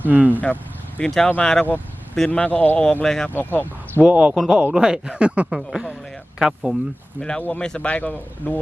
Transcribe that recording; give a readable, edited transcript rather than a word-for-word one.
ครับ ตื่นเช้ามาเราก็ตื่นมาก็ออกเลยครับ ออกคอก วัวออกคนก็ออกด้วย ออกคอกเลยครับ ครับผม เวลาวัวไม่สบายก็ดู